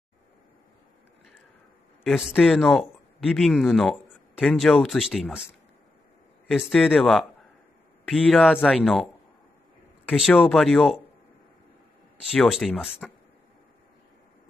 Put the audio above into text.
S 邸のリビングの天井を映しています。S 邸ではピーラー材の化粧張りを使用しています。